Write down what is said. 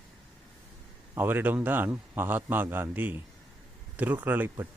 அவரிடம்தான் மகாத்மா காந்தி திருக்குறளை பற்றி.